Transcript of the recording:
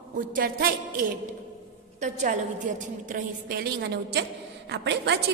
ઉચ્ચાર થાય એટ. તો ચાલો વિદ્યાર્થી મિત્રો, અહીં સ્પેલિંગ અને ઉચ્ચાર આપણે વાંચી.